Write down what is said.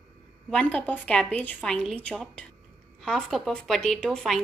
1 cup of cabbage finely chopped, half cup of potato finely